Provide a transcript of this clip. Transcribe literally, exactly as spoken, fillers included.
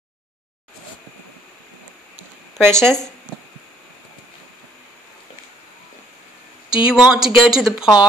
Precious? Do you want to go to the park?